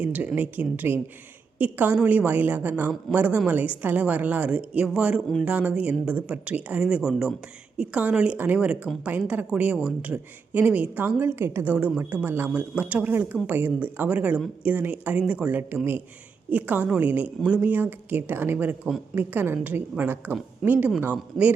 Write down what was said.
என்று நினைக்கின்றேன். இக்காணொளி வாயிலாக நாம் மருதமலை ஸ்தல வரலாறு எவ்வாறு உண்டானது என்பது பற்றி அறிந்து கொண்டோம். இக்காணொளி அனைவருக்கும் பயன் தரக்கூடிய ஒன்று. எனவே தாங்கள் கேட்டதோடு மட்டுமல்லாமல் மற்றவர்களுக்கும் பகிர்ந்து அவர்களும் இதனை அறிந்து கொள்ளட்டுமே. இக்காணொளியினை முழுமையாக கேட்ட அனைவருக்கும் மிக்க நன்றி, வணக்கம். மீண்டும் நாம் வேறு.